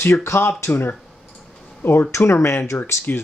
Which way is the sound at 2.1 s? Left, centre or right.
Left.